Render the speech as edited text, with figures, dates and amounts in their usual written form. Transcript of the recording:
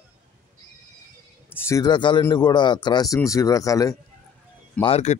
Seed రకాలన్నీ కూడా crossing seed రకాలే. Market.